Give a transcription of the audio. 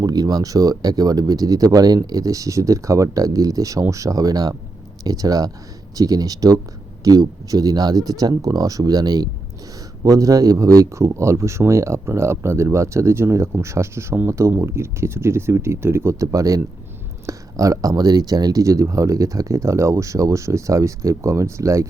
মুরগির মাংস একেবারে বেটে দিতে পারেন, এতে শিশুদের খাবারটা গিলতে সমস্যা হবে না। এছাড়া chicken stock cube যদি না দিতে চান কোনো অসুবিধা নেই। বন্ধুরা, এভাবেই খুব অল্প সময়ে আপনারা আপনাদের বাচ্চাদের জন্য এরকম স্বাস্থ্যসম্মত মুরগির খিচুড়ি রেসিপিটি তৈরি করতে পারেন। আর আমাদের এই চ্যানেলটি যদি ভালো লেগে থাকে তাহলে অবশ্যই অবশ্যই subscribe, comments, like.